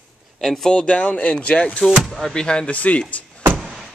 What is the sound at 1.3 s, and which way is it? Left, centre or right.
Speech, centre.